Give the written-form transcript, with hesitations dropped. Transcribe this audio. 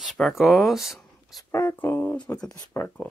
Sparkles, sparkles, look at the sparkles.